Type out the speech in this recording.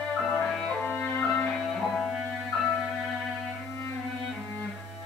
(no speech)